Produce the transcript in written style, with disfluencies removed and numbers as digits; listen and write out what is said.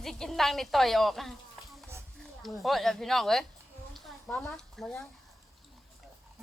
สิกินนั่งนี่ต่อยออก โอ้ยพี่น้องเอ้ย มามามายัง